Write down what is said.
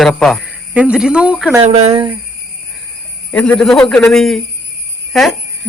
എന്തിനു നോക്കണ അവിടെ? എന്തിനു നോക്കണ നീ?